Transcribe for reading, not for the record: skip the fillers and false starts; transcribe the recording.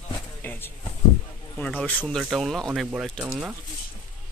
এই যে ওড়নাটা হবে সুন্দর একটা ওড়না, অনেক বড় একটা ওড়না।